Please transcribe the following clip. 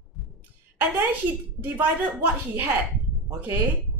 And then he divided what he had, okay?